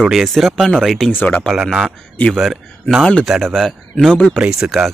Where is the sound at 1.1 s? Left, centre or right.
Left.